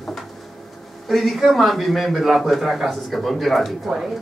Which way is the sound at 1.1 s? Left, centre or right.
Centre.